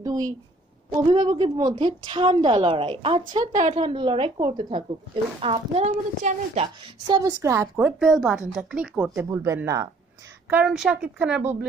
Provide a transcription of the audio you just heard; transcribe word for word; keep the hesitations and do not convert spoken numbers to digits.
দুই অভিভাবকের মধ্যে ঠান্ডা লড়াই। আচ্ছা, তারা ঠান্ডা লড়াই করতে থাকুক এবং আপনারা আমাদের চ্যানেলটা সাবস্ক্রাইব করে বেল বাটনটা ক্লিক করতে ভুলবেন না, কারণ শাকিব খান আর বুবলি।